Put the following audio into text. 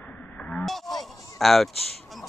Ouch.